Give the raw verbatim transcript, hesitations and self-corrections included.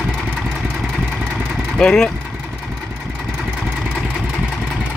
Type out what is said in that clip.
Bara.